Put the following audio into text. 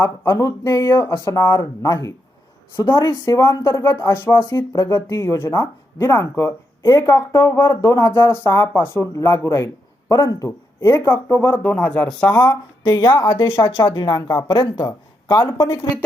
अनुज्ञेय असणार नाही. सुधारित सेवांतर्गत आश्वासित प्रगती योजना दिनांक 1 ऑक्टोबर 2006 पासून लागू राहील, परंतु 1 ऑक्टोबर 2006 ते या आदेशाच्या दिनांकापर्यंत काल्पनिकरित्या.